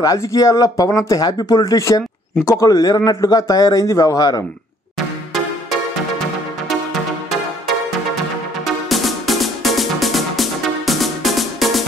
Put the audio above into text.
రాజకీయాల్లో పవన్ అంత happy politician ఇంకొకరు లేరన్నట్లుగా తయారైంది వ్యవహారం.